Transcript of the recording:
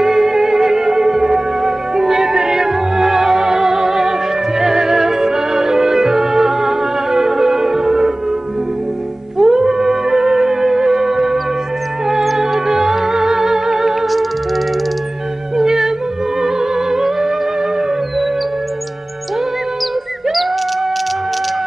Не тревожьте солдат. Пусть солдаты немного поспят.